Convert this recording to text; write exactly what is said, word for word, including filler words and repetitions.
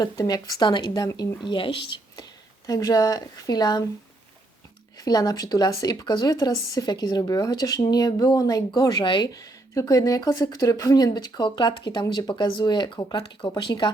Przed tym, jak wstanę i dam im jeść. Także chwila, chwila na przytulasy i pokazuję teraz syf, jaki zrobiły, chociaż nie było najgorzej, tylko jedynie kocyk, który powinien być koło klatki, tam gdzie pokazuję, koło klatki, koło paśnika.